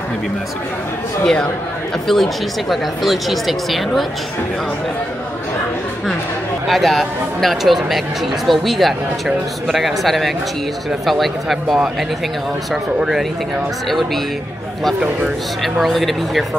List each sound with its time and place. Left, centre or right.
1.2 s a man's voice: centre
2.0 s speech: centre
6.7 s speech: centre
13.8 s speech: centre
15.6 s speech: centre